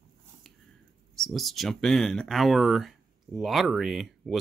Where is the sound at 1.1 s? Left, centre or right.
Centre.